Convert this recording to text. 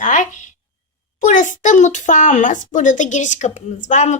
Burası da mutfağımız. Burada da giriş kapımız var.